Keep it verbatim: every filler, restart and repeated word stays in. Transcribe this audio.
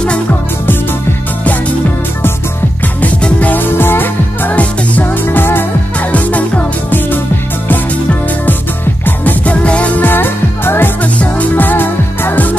Kopi dangdut, karena terlena oleh pesona alunan kopi dangdut, karena terlena oleh pesona alunan.